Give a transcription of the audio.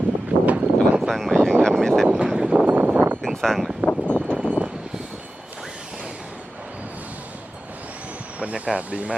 กำลังสร้างใหม่ยังทำไม่เสร็จนะ เพิ่งสร้างเลย บรรยากาศดีมาก